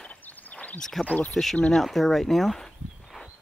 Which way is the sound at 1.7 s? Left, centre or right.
Centre.